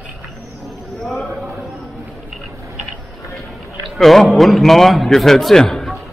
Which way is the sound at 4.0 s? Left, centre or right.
Centre.